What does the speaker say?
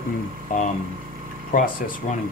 Process running.